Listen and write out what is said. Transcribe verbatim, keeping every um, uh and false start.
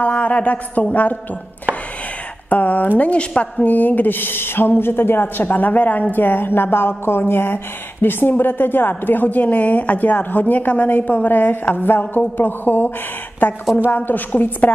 Malá rada k stone artu. Není špatný, když ho můžete dělat třeba na verandě, na balkoně. Když s ním budete dělat dvě hodiny a dělat hodně kamenný povrch a velkou plochu, tak on vám trošku víc práce.